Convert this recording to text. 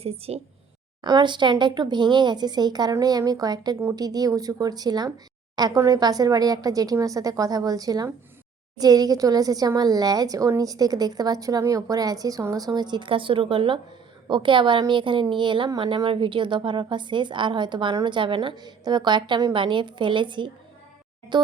এসেছি। আমার স্ট্যান্ডটা একটু ভেঙে গেছে, সেই কারণেই আমি কয়েকটা গুঁটি দিয়ে উঁচু করছিলাম। এখন ওই পাশের বাড়ির একটা জেঠিমার সাথে কথা বলছিলাম। যে এদিকে চলে এসেছে আমার ল্যাজ, ও নিচ থেকে দেখতে পাচ্ছিলো আমি ওপরে আছি, সঙ্গে সঙ্গে চিৎকার শুরু করলো। ওকে আবার আমি এখানে নিয়ে এলাম, মানে আমার ভিডিও দফা রফা শেষ, আর হয়তো বানানো যাবে না, তবে কয়েকটা আমি বানিয়ে ফেলেছি। তো।